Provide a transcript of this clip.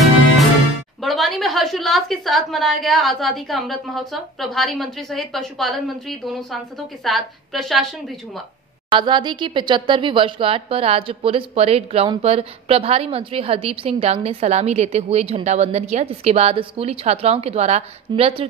बड़वानी में हर्षोल्लास के साथ मनाया गया आजादी का अमृत महोत्सव। प्रभारी मंत्री सहित पशुपालन मंत्री, दोनों सांसदों के साथ प्रशासन भी झूमा। आजादी की 75वीं वर्षगांठ पर आज police parade ground पर प्रभारी मंत्री हरदीप सिंह डांग ने सलामी लेते हुए झंडा वंदन किया, जिसके बाद स्कूली छात्राओं के द्वारा नृत्य।